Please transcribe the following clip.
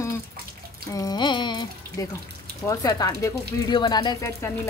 देखो बहुत शैतान, देखो वीडियो बनाने से अच्छा नहीं।